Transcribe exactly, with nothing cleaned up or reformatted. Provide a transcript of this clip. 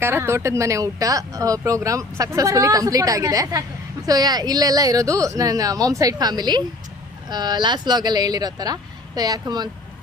ತೋಟದ ಮನೆ ಊಟ program successfully complete ಆಗಿದೆ. ಸೊ ಯಾ, ಇಲ್ಲೆಲ್ಲ ಇರೋದು ನನ್ನ ma'am side family, last ವ್ಲಾಗಲ್ಲಿ ಹೇಳಿರೋ ಥರ. ಸೊ ಯಾ, ಕಮಾನ್.